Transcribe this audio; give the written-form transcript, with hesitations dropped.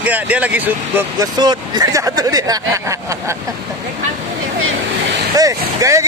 Enggak, dia lagi gue shoot, jatuh dia. Hei, gaya.